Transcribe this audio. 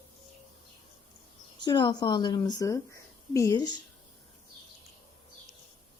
Zürafalarımızı 1,